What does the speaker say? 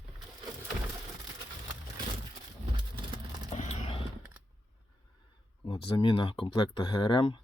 От заміна комплекта ГРМ.